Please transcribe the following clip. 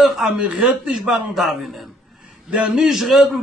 אז מען רעדט נישט ביים דאווענען. דער נישט רעדן.